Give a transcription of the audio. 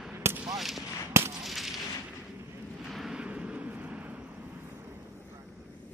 Fire.